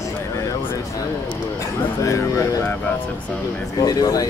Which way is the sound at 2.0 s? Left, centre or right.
Left.